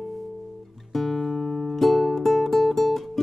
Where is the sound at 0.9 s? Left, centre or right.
Centre.